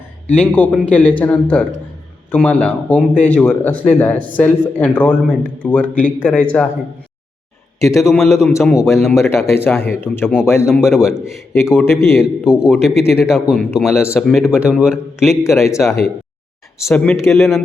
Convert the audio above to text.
Link open केल्याच्या नंतर तुम्हाला होम पेजवर असलेल्या सेल्फ एनरोलमेंटवर क्लिक करायचं आहे. तिथे तुम्हाला तुमचा मोबाईल नंबर टाकायचा आहे. तुमच्या मोबाईल नंबरवर एक OTP येईल. तो OTP तिथे टाकून तुम्हाला सबमिट बटनवर क्लिक करायचं आहे. सबमिट केल्यानंतर.